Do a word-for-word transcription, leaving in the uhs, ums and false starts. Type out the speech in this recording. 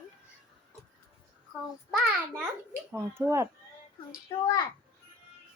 ของป้านะ ของทวด ของตัว